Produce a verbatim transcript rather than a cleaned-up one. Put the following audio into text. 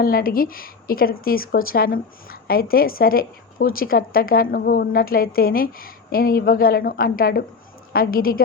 అడిగి ఇక్కడికి తీసుకొచ్చాను. అయితే సరే, పూచీకత్తుగా నువ్వు ఉన్నట్లయితేనే నేను ఇవ్వగలను అంటాడు. ఆ గిరిగా.